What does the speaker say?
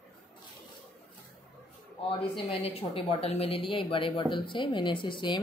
और इसे मैंने छोटे बॉटल में ले लिया, बड़े बॉटल से मैंने इसे सेम।